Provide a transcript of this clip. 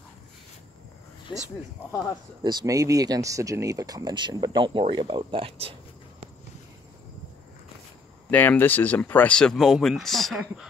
This is awesome. This may be against the Geneva Convention, but don't worry about that. Damn, this is impressive moments.